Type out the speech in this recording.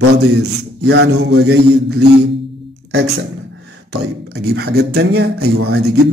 Bodies، يعني هو جيد لأجسامنا. طيب أجيب حاجات تانية؟ أيوة عادي جدا.